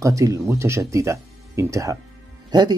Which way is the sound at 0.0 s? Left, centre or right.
Right.